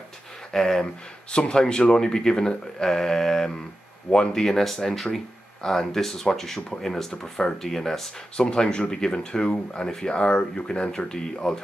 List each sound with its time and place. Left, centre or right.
0.5 s speech: centre
8.4 s speech: centre